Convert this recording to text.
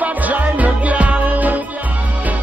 Join the gang.